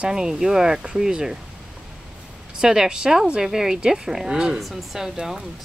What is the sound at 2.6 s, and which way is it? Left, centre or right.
Speech, centre.